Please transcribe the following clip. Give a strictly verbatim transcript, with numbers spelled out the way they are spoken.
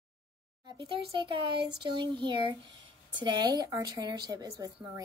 Happy Thursday, guys. Jillian here. Today, our trainer tip is with Miranda.